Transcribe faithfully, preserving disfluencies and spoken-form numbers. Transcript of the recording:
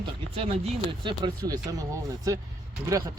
І це надійно, і це працює. Саме головне. Це, бляха.